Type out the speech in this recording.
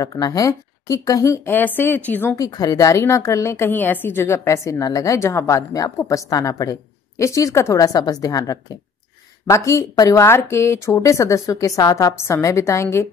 रखना है कि कहीं ऐसे चीजों की खरीदारी ना कर लें, कहीं ऐसी जगह पैसे ना लगाएं जहां बाद में आपको पछताना पड़े। इस चीज का थोड़ा सा बस ध्यान रखें। बाकी परिवार के छोटे सदस्यों के साथ आप समय बिताएंगे।